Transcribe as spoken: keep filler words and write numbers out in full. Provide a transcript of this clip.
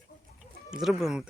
Зробимо.